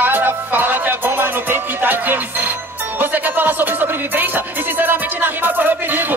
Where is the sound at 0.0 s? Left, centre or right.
Right.